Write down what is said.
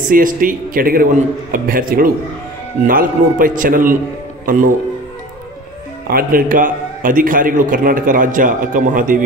SC ST category 1 ಅಭ್ಯರ್ಥಿಗಳು 400 ರೂಪಾಯಿ ಚಲನ್ ಅನ್ನು ಆಡಳಿತ ಅಧಿಕಾರಿಗಳು, ಕರ್ನಾಟಕ ರಾಜ್ಯ ಅಕ್ಕ ಮಹಾದೇವಿ.